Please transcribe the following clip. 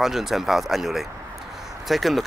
£110 annually. Taking a look